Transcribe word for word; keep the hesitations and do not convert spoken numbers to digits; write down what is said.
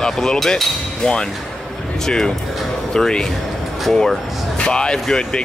Up a little bit. One, two, three, four, five. Good. Big.